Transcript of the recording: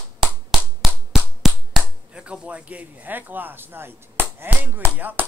Pickleboy gave you heck last night. Angry, yep.